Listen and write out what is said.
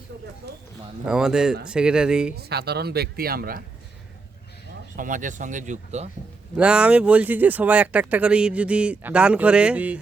আমাদের সেক্রেটারি। সাধারণ ব্যক্তি আমরা, সমাজের সঙ্গে যুক্ত। না, আমি বলছি যে সবাই একটা একটা করে ইট যদি দান করে।